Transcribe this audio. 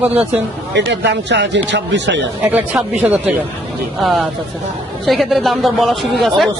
কত যাচ্ছেন? এটার দাম আছে 26,000। 1,26,000 টাকা। আচ্ছা আচ্ছা, সেই ক্ষেত্রে দাম দর বলার সুযোগ আছে।